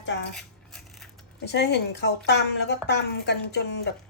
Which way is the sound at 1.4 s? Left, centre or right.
Left.